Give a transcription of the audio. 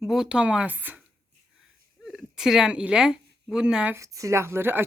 Bu Thomas tren ile bu Nerf silahları.